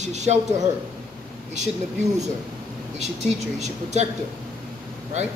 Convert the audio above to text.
Should shelter her. He shouldn't abuse her. He should teach her. He should protect her. Right?